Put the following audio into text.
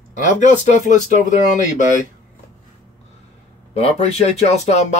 And I've got stuff listed over there on eBay. But I appreciate y'all stopping by.